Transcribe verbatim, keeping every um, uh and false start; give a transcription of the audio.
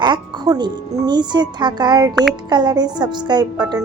এক্ষুনি নিচে থাকা রেড কালারের সাবস্ক্রাইব বাটন।